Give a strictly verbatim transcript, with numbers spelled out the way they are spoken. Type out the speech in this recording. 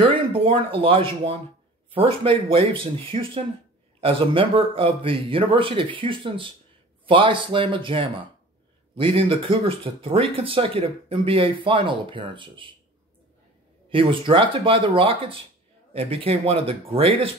Nigerian-born Olajuwon first made waves in Houston as a member of the University of Houston's Phi Slama Jama, leading the Cougars to three consecutive N B A final appearances. He was drafted by the Rockets and became one of the greatest